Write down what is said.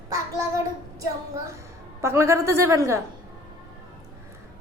পাগলাগারদ জঙ্গল। পাগলা গারোতে যাবেন গা?